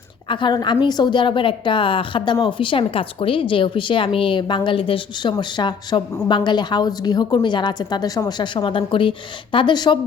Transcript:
কারণ আমি সৌদি আরবের একটা খাদ্দামা অফিসে আমি কাজ করি, যে অফিসে আমি বাঙালিদের সমস্যা, সব বাঙালি হাউস গৃহকর্মী যারা আছে তাদের সমস্যার সমাধান করি, তাদের সব।